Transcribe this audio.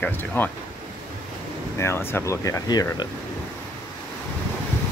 Goes too high. Now let's have a look out here at it.